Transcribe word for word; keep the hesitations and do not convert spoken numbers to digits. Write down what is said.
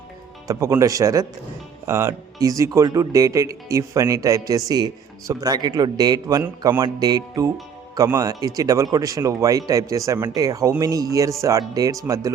తప్పకుండా Sarath. Is equal to dated if అని type చేసి, సో బ్రాకెట్లో date one comma date two comma ఇచ్చి డబల్ కొటేషన్లో why type చేసామంటే how many years ఆ డేట్స్ మధ్యలో.